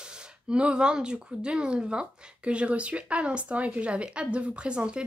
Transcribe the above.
Novembre du coup 2020 que j'ai reçu à l'instant et que j'avais hâte de vous présenter.